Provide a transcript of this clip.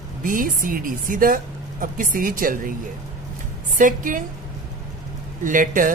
B C D, सीधा आपकी series चल रही है। Second letter.